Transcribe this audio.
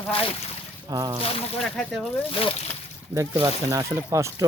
ভাই, কর্ম করে খাইতে হবে। দেখতে পাচ্ছেন আসলে কষ্ট।